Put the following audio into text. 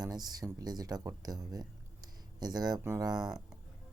এখানে সিম্পলি যেটা করতে হবে, এই জায়গায় আপনারা।